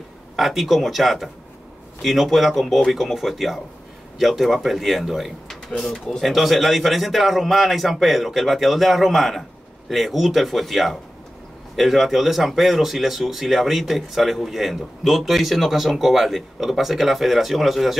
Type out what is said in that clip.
A ti como chata y no pueda con Bobby como fueteado. Ya usted va perdiendo ahí. Entonces, la diferencia entre la Romana y San Pedro, que el bateador de la Romana le gusta el fueteado. El bateador de San Pedro, si le abrite, sale huyendo. No estoy diciendo que son cobardes. Lo que pasa es que la federación o la asociación